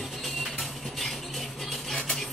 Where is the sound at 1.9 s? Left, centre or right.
Centre.